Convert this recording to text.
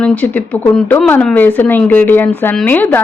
నుంచి తిప్పుకుంటూ మనం వేసిన ఇంగ్రీడియంట్స్ అన్నీ.